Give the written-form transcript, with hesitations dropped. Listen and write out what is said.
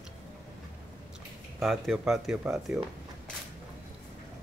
Patio, patio, patio.